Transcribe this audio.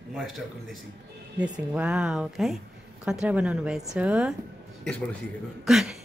म स्टाइलको लेसिङ। लेसिङ, वा, खै खतरा बनाउनु भएछ। यसबाट सिकेको।